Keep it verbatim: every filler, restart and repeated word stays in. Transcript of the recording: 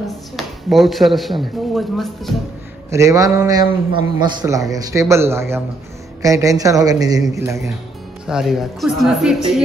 બહુ જ સરસ છે ને? બહુ જ મસ્ત છે. રહેવાનું ને એમ આમ મસ્ત લાગે, સ્ટેબલ લાગે, આમ કાંઈ ટેન્શન વગરની જિંદગી લાગે. સારી વાત છે. ખુશનસીબ છીએ.